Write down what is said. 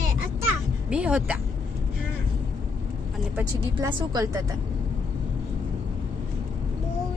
હતા. બે હતા. હા. અને પછી દીપલા શું કરતા હતા? બહુ.